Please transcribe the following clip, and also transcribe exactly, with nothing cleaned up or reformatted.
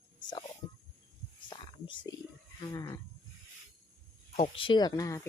สอง สามสี่ห้า หกเชือกนะคะ